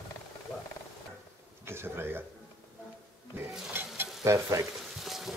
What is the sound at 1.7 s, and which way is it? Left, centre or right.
Speech, right.